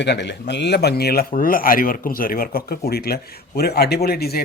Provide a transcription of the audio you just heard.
കണ്ടില്ലേ, നല്ല ഭംഗിയുള്ള ഫുള്ള് അരിവർക്കും സെറി വർക്കും ഒക്കെ കൂടിയിട്ടുള്ള ഒരു അടിപൊളി ഡിസൈൻ.